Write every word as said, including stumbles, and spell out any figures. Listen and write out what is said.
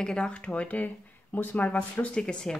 Gedacht, heute muss mal was Lustiges her.